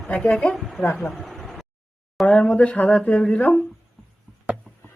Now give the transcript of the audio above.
একে একে রাখলাম। কড়াইয়ের মধ্যে সাদা তেল দিলাম।